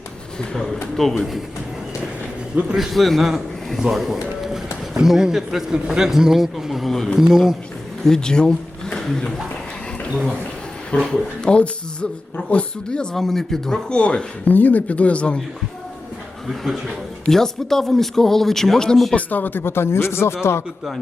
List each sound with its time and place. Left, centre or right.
0.3 s a man's voice: centre
2.7 s a man's voice: centre
7.2 s speech: centre
8.0 s speech: centre
11.1 s speech: centre
13.1 s speech: centre
14.0 s speech: centre
16.5 s a man's voice: centre
17.2 s a man's voice: centre
19.1 s speech: left